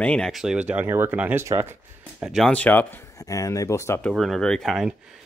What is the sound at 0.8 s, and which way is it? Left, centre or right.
Speech, right.